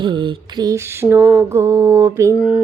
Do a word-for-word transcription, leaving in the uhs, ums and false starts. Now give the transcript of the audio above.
Krishna Govinda.